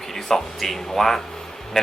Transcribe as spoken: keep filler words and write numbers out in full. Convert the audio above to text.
ที่ สอง จริง เพราะว่า ใน